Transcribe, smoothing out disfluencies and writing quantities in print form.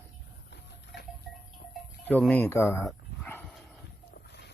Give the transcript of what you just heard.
ช่วงนี้ก็